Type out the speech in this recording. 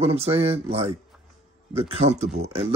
What I'm saying? Like, they're comfortable. And